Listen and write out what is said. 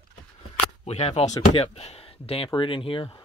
We have also kept DampRid in here.